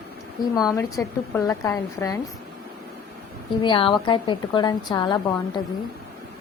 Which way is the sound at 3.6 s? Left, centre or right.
Centre.